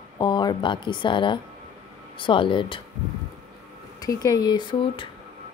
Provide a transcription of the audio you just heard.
और बाकी सारा सॉलिड। ठीक है, ये सूट।